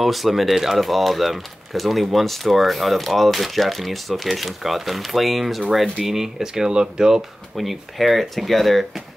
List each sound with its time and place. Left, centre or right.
0.0 s speech: centre
7.5 s speech: centre